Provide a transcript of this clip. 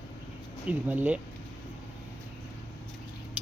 ఇది మళ్ళీ.